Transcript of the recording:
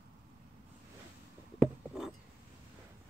(no speech)